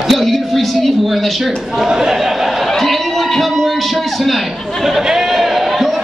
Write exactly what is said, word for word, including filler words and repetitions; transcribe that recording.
Yo, you get a free C D for wearing that shirt. Did anyone come wearing shirts tonight? Go.